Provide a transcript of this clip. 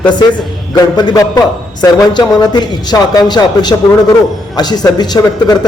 तसेच गणपती बाप्पा सर्वांच्या मनातील इच्छा, आकांक्षा, अपेक्षा पूर्ण करो अशी सदिच्छा व्यक्त करतात.